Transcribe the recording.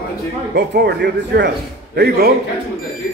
Go forward, Leo. This is your house. There you go.